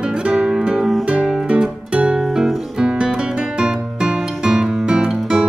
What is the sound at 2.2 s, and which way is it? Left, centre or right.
Music, centre.